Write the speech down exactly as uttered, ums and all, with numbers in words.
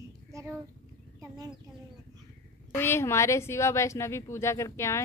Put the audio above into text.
जरूर कमेंट में। तो ये हमारे शिवा वैष्णवी पूजा करके आए।